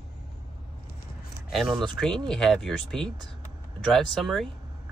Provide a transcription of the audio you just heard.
And on the screen, you have your speed, drive summary,